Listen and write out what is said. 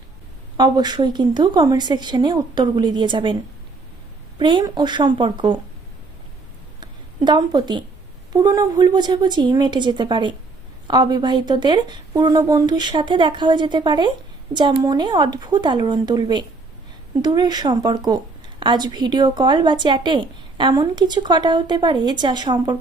অবশ্যই কিন্তু কমেন্ট সেকশনে উত্তরগুলি দিয়ে যাবেন। প্রেম ও সম্পর্ক। দম্পতি, পুরনো ভুল বোঝাবুঝি মেটে যেতে পারে। অবিবাহিতদের পুরনো বন্ধুর সাথে দেখা হয়ে যেতে পারে, যা মনে অদ্ভুত আলোড়ন তুলবে। দূরের সম্পর্ক, আজ ভিডিও কল বা চ্যাটে এমন কিছু ঘটা হতে পারে যা সম্পর্ক।